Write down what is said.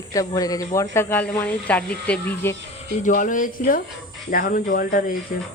ভরে গেছে। বর্ষাকাল মানে চারদিকটা ভিজে, এই জল হয়েছিল, এখনও জলটা রয়েছে।